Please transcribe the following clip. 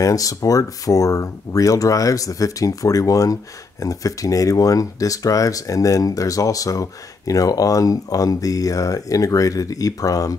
Support for real drives, the 1541 and the 1581 disk drives, and then there's also, you know, on the integrated EEPROM.